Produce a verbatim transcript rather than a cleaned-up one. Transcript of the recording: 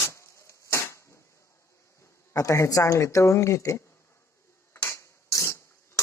आता हे चांगले तळून घेते.